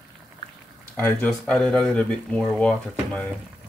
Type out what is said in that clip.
I just added a little bit more water to my